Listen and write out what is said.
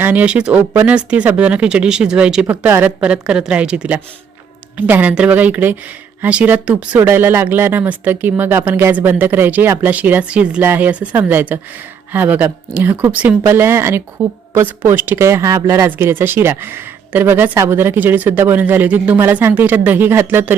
आणि अशीच ओपनच ती साबुदाणा खिचडी शिजवायची, फक्त अरत परत करत राहायची तिला. त्यानंतर बघा इकडे हा शिरा तूप सोडायला लागला ना मस्त की मग आपण गॅस बंद करायची, आपला शिरा शिजला आहे असं समजायचं. हा बघा, खूप सिंपल आहे आणि खूपच पौष्टिक आहे हा आपला राजगिऱ्याचा शिरा. तर बघा, साबुदाणा खिचडीसुद्धा बनवून झाली होती. तुम्हाला सांगते, ह्याच्यात दही घातलं तरी.